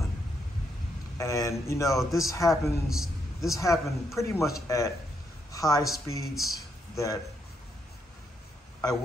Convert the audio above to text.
And you know, this happened pretty much at high speeds that I